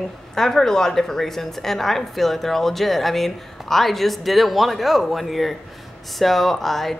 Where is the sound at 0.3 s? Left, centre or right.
Centre.